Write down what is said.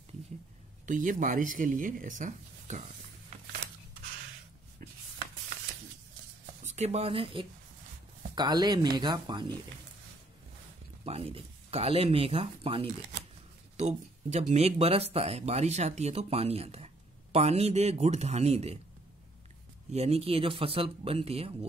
ठीक है, तो ये बारिश के लिए ऐसा कहा है। उसके बाद है एक काले मेघा पानी दे, पानी दे, काले मेघा पानी दे। तो जब मेघ बरसता है, बारिश आती है तो पानी आता है। पानी दे गुड़ धानी दे, यानी कि ये जो फसल बनती है वो।